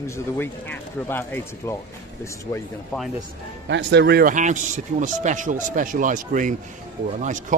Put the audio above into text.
Of the week after about 8 o'clock, this is where you're going to find us. That's their rear house. If you want a special, special ice cream or a nice coffee.